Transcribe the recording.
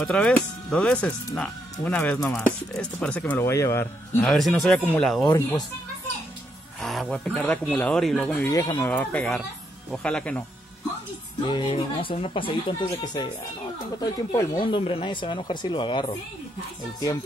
¿Otra vez? ¿Dos veces? No, una vez nomás. Este parece que me lo voy a llevar. A ver si no soy acumulador, pues. Ah, voy a pecar de acumulador y luego mi vieja me va a pegar. Ojalá que no. Vamos a hacer un paseíto antes de que se... Ah, no, tengo todo el tiempo del mundo, hombre. Nadie se va a enojar si lo agarro. El tiempo.